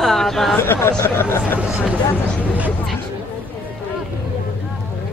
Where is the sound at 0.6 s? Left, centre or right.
Left.